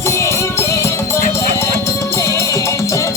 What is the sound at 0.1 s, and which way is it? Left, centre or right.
Music, left.